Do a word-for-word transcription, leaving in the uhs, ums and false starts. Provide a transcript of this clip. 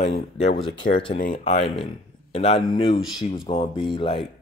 There was a character named Iman, and I knew she was gonna be like